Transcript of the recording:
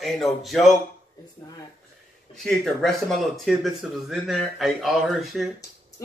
Ain't no joke. It's not. She ate the rest of my little tidbits that was in there. I ate all her shit.